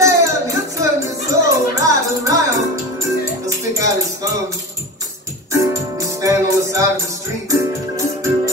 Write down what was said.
He'll turn your soul right around. He'll stick out his thumb. He'll stand on the side of the street.